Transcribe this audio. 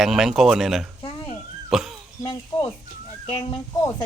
ง mango เนี่ยนะ ใช่ mango แกง mango ใส่